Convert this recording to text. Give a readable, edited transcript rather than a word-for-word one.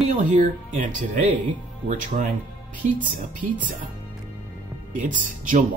Neil here, and today we're trying Pizza Pizza. It's July.